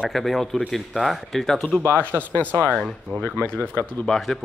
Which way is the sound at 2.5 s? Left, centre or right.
Left.